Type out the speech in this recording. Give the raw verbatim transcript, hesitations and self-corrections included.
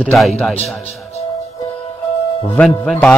Tide, when.